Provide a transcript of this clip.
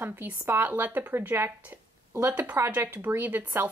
Comfy spot. Let the project breathe itself.